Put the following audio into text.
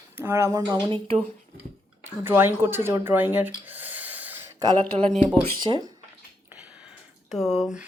আর আমার মামুনি একটু ড্রয়িং করছে, যে ওর ড্রয়িংয়ের কালার টালার নিয়ে বসছে। তো।